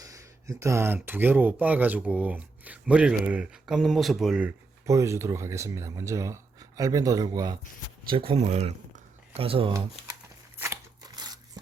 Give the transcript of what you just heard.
일단 두 개로 빻아 가지고 머리를 감는 모습을 보여주도록 하겠습니다. 먼저 알벤다졸과 젤콤을 까서.